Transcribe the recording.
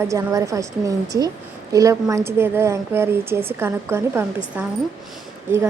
జనవరి 1 నుంచి. ఈలోపు మంచిది ఏదో ఎంక్వైరీ చేసి కనుక్కొని పంపిస్తాము. ఇక.